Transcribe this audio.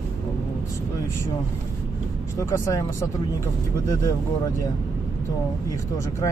Вот, что еще? Что касаемо сотрудников ГИБДД в городе, то их тоже крайне.